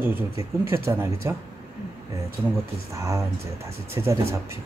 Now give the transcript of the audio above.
저렇게 끊겼잖아요, 그죠? 예, 저런 것들도 다 이제 다시 제자리에 잡히고.